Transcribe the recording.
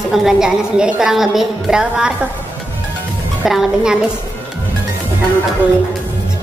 Pembelanjaannya sendiri kurang lebih berapa, Pak Marco? Kurang lebihnya habis sekitar 45.